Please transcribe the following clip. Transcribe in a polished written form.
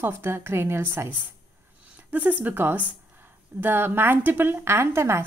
Of the cranial size. This is because the mandible and the